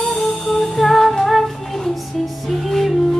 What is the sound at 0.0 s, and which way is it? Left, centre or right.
Music, centre.